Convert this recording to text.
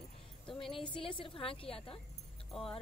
तो मैंने इसीलिए सिर्फ हाँ किया था। और।